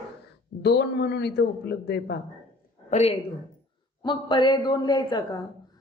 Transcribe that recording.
2 म्हणून इथं उपलब्ध आहे पहा, पर्याय 2. मग पर्याय 2 लिहायचा का?